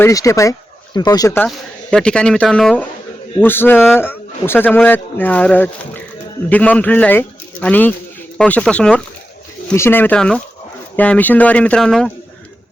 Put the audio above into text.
पहिली स्टेप आहे. तुम्ही पाहू शकता या ठिकाणी मित्रांनो, ऊसाच्यामुळे डिग मारून ठेवलेलं आहे आणि पाहू शकता समोर मिशीन आहे मित्रांनो. या मिशीनद्वारे मित्रांनो.